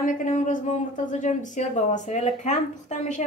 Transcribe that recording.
می‌کنیم امروز ما مرتضی جان بسیار با وسایل کم پخته می‌شه.